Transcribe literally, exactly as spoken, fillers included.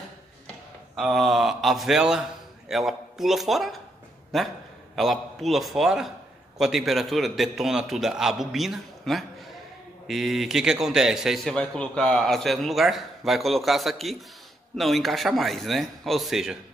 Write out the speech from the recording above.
A, a vela, ela pula fora, né? Ela pula fora com a temperatura, detona tudo a bobina, né? E o que que acontece? Aí você vai colocar as velas no lugar, vai colocar essa aqui, não encaixa mais, né? Ou seja,